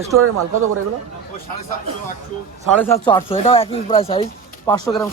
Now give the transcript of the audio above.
স্টোরের মাল কত করে এগুলো? 750, 800। এটাও একই প্রায় সাইজ, 500 গ্রাম।